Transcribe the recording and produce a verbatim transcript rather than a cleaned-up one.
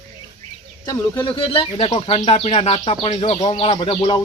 ચમ લુખે લુખે એટલે? એટલે કોઈક ઠંડા પીણા, નાસ્તા પાણી, જો ગોમ વાળા બધા બોલાવું.